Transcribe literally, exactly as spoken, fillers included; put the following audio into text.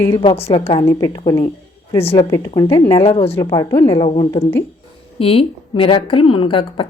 Steel బాక్స్లో కానీ పెట్టుకుని ఫ్రిడ్జ్లో పెట్టుకుంటే నెల రోజుల పాటు నిలవ ఉంటుంది ఈ మిరాకిల్ మునగాకు పచ్చడి.